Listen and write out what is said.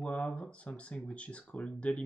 have something which is called